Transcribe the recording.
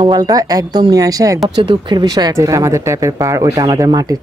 ওয়ালটা একদম নিয়ে আসে। সবচেয়ে দুঃখের বিষয় যেটা আমাদের ট্যাপের পাড়, ওইটা আমাদের মাটির।